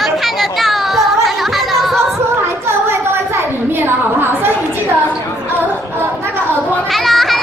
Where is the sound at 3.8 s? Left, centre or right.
Right.